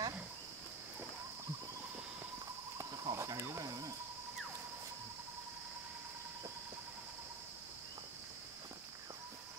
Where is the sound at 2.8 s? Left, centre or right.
Right.